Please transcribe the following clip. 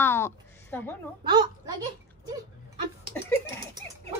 Mau. Está bueno. Mau lagi. Sini.